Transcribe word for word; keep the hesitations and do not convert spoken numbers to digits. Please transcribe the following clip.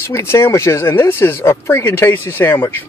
Sweet sandwiches, and this is a freaking tasty sandwich.